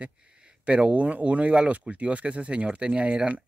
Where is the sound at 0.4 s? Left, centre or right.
Right.